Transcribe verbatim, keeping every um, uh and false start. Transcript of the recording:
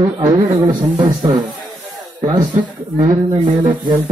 ಅವಘಡಗಳು ಸಂಭವಿಸ್ತವೆ. ಪ್ಲಾಸ್ಟಿಕ್ ನೀರಿನ ಮೇಲೆ.